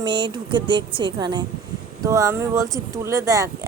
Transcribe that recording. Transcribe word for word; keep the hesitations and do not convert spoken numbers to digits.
মেয়ে ঢুকে দেখছে এখানে। তো আমি বলছি তুলে দেখ।